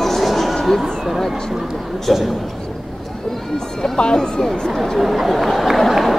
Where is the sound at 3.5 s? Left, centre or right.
Centre.